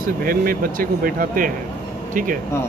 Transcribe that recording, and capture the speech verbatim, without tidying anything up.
Van में बच्चे को बैठाते हैं, ठीक है। हाँ।